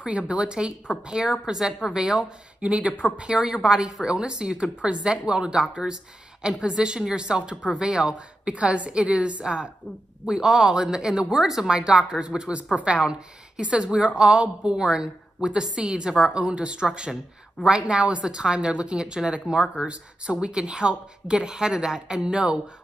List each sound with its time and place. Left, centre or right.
0.0 s a woman's voice: right
1.7 s speech: centre
2.0 s speech: centre
2.6 s speech: right
3.2 s a woman's voice: centre
8.5 s a woman's voice: right